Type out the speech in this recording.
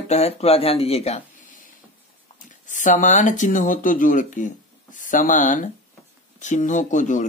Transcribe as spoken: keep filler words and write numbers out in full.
है, थोड़ा ध्यान दीजिएगा। समान चिन्ह हो तो जोड़ के, समान चिन्हों को जोड़।